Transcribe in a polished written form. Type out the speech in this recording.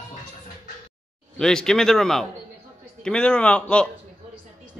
Luis, give me the remote. Give me the remote. Look.